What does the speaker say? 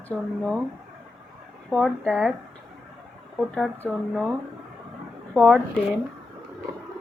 জন্য। For that, ওটার জন্য। For them.